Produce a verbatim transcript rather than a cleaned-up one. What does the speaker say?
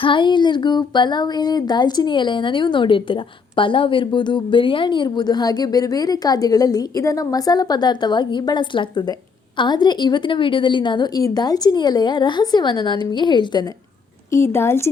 Hi ಎಲ್ಲರಿಗೂ, ಪಲಾವ್ ಎಲೆ ದಾಲ್ಚಿನ್ನಿ ಎಲೆಯನ್ನು ನೀವು ನೋಡಿರ್ತೀರ. ಪಲಾವ್ ಇರ್ಬೋದು, ಬಿರಿಯಾನಿ ಇರ್ಬೋದು, ಹಾಗೆ ಬೇರೆ ಬೇರೆ ಖಾದ್ಯಗಳಲ್ಲಿ ಇದನ್ನು ಮಸಾಲ ಪದಾರ್ಥವಾಗಿ ಬಳಸಲಾಗ್ತದೆ. ಆದರೆ ಇವತ್ತಿನ ವಿಡಿಯೋದಲ್ಲಿ ನಾನು ಈ ದಾಲ್ಚಿನ್ನಿ ಎಲೆಯ ರಹಸ್ಯವನ್ನು ನಾನು ನಿಮಗೆ ಹೇಳ್ತೇನೆ. ಈ ದಾಲ್ಚಿನ್ನಿ.